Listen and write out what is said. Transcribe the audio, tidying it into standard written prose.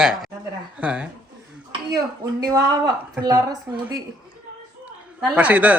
അയ്യോ ഉണ്ണിവാവ പിള്ളേരുടെ സ്മൂതി. പക്ഷെ ഇത്.